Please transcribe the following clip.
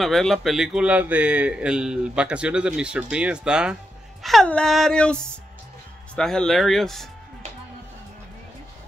A ver la película de el Vacaciones de Mr. Bean. Está hilarious. Está hilarious.